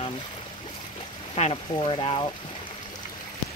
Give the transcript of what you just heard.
Kind of pour it out.